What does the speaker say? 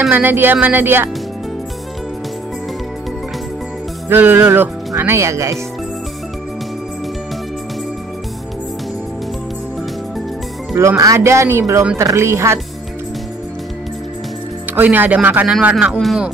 Mana dia, mana dia? Loh, loh, loh, loh. Mana ya guys? Belum ada nih, belum terlihat. Oh, ini ada makanan warna ungu.